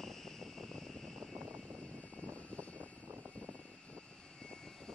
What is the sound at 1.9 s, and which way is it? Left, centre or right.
Vehicle, left.